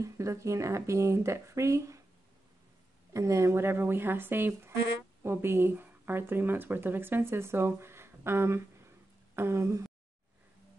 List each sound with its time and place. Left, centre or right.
0.0 s speech: right
3.1 s a woman's voice: right